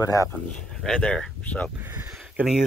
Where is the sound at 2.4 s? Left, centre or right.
Right.